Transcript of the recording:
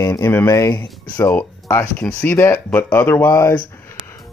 MMA. So I can see that, but otherwise,